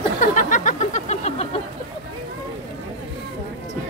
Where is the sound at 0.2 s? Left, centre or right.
Left.